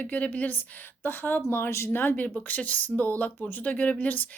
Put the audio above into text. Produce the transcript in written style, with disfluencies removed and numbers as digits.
Görebiliriz. Daha marjinal bir bakış açısında Oğlak Burcu da görebiliriz.